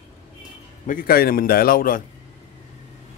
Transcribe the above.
Mấy cái cây này mình để lâu rồi.